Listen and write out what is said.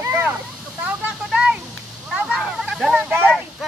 Tawag ako, day. Tawag ako makakuha ka, day.